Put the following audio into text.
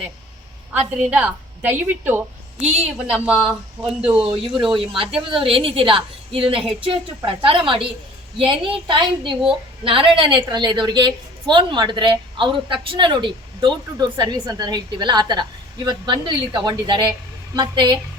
ಆದ್ದರಿಂದ ದಯವಿಟ್ಟು ಈ ನಮ್ಮ ಒಂದು ಇವರು ಈ ಮಾಧ್ಯಮದವ್ರು ಏನಿದ್ದೀರಾ, ಇದನ್ನು ಹೆಚ್ಚು ಹೆಚ್ಚು ಪ್ರಚಾರ ಮಾಡಿ. ಎನಿ ಟೈಮ್ ನೀವು ನಾರಾಯಣ ನೇತ್ರಾಲಯದವರಿಗೆ ಫೋನ್ ಮಾಡಿದ್ರೆ ಅವರು ತಕ್ಷಣ ನೋಡಿ, door to door service ಅಂತ ಹೇಳ್ತೀವಲ್ಲ, ಆ ಥರ ಇವತ್ತು ಬಂದು ಇಲ್ಲಿ ತಗೊಂಡಿದ್ದಾರೆ. ಮತ್ತು.